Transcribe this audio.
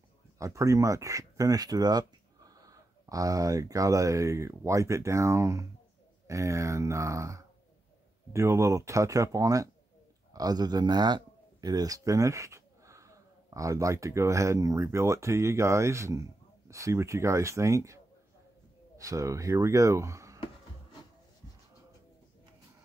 I pretty much finished it up. I gotta wipe it down and do a little touch up on it. Other than that, it is finished. I'd like to go ahead and reveal it to you guys and see what you guys think. So here we go.